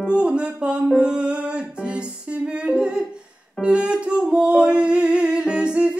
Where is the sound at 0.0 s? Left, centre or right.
Right.